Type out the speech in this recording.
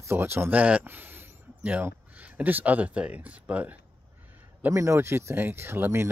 Thoughts on that, and just other things. But let me know what you think. Let me